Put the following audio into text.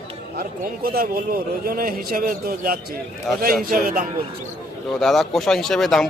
আর কম কথা বলবো, ওজনের হিসাবে তো যাচ্ছি, ওটাই হিসাবে দাম বলছি। তো দাদা কোষা হিসেবে দাম।